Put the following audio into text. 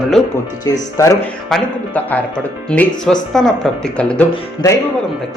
పనులు పూర్తి చేస్తారు. అనుకూలత ఏర్పడుతుంది. స్వస్థాన ప్రాప్తి కలదు. దైవబలం.